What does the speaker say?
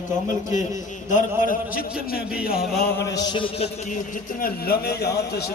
कामिल के दर पर जितने भी अहबाब ने शिरकत की, जितने लम्हे यहाँ।